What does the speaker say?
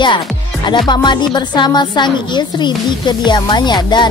Ada Pak Madi bersama sang istri di kediamannya dan